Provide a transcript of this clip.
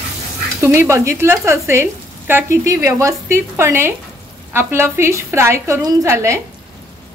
तुम्ही बघितलंच असेल का किती व्यवस्थितपणे आपलं फिश फ्राय करून झालंय.